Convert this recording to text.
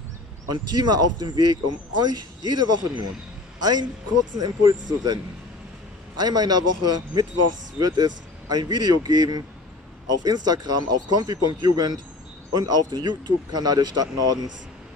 Und Teamer auf dem Weg, um euch jede Woche nun einen kurzen Impuls zu senden. Einmal in der Woche, mittwochs, wird es ein Video geben auf Instagram, auf konfi.jugend und auf dem YouTube-Kanal des Stadtnordens.